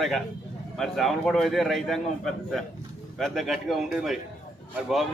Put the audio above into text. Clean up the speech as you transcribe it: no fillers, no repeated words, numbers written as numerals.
మరి సామర్లకోట అయితే రైతాంగం పెద్ద పెద్ద గట్టిగా ఉండేది. మరి బాబు.